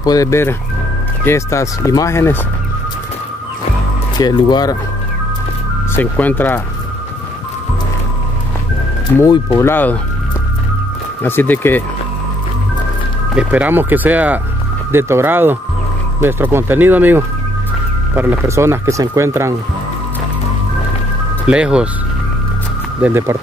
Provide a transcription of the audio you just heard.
Puedes ver estas imágenes, que el lugar se encuentra muy poblado. Así de que esperamos que sea de tu agrado nuestro contenido, amigos, para las personas que se encuentran lejos del departamento.